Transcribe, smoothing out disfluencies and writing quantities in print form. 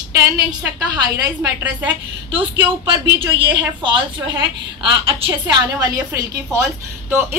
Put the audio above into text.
10 inch तक का high rise mattress है तो उसके ऊपर भी जो ये है फॉल्स जो है अच्छे से आने वाली है फ्रिल की फॉल्स। तो।